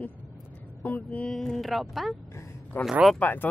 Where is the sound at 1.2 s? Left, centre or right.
Centre.